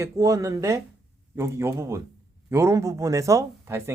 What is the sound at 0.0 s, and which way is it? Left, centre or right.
Speech, centre.